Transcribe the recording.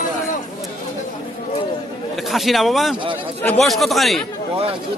এটা খাসি না বাবা? এটা বয়স কতখানি?